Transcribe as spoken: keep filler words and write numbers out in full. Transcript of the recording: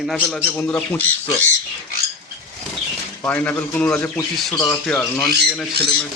Pineapple আছে বন্ধুরা পঁচিশশো। পাইনাপেল কোনুর আছে পঁচিশশো টাকা pair, non DNA ছেলে মেয়ে।